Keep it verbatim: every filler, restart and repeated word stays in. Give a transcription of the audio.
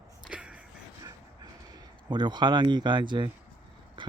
우리 화랑이가 이제.